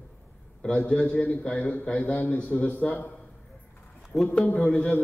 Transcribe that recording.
राज्याची आणि कायदा आणि सुव्यवस्था उत्तम ठेवण्याच्या.